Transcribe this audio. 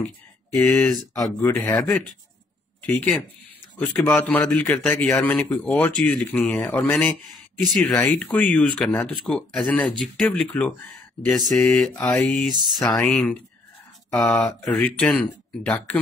Is a good habit, ठीक है। उसके बाद तुम्हारा दिल करता है कि यार, मैंने कोई और चीज लिखनी है और मैंने इसी राइट को ही यूज करना है, तो उसको as an adjective लिख लो, जैसे I signed written document।